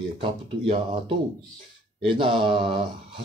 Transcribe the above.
Kaputu ia ātou. E na.